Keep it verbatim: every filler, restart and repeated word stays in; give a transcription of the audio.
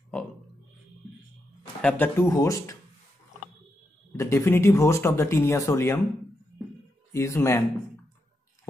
Have the two hosts. The definitive host of the Taenia solium is man.